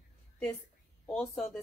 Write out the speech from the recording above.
This also the